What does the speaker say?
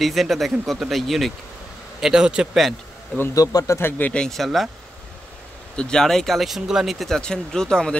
ডিজাইনটা দেখেন কতটা ইউনিক। এটা হচ্ছে প্যান্ট এবং দোপাট্টা থাকবে এটা ইনশাল্লাহ। তো যারা এই কালেকশনগুলো নিতে চাচ্ছেন দ্রুত আমাদের